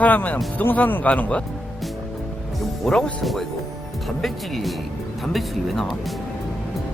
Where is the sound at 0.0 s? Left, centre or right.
Left.